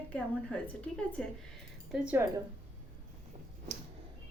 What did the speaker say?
কেমন হয়েছে, ঠিক আছে? তো চলো।